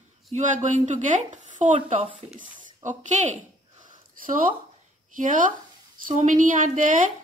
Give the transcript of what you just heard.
You are going to get 4 toffees. Okay. So here so many are there.